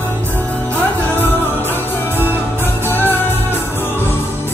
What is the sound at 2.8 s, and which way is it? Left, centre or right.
Music, left.